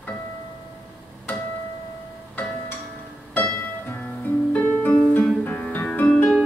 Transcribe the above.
(no speech)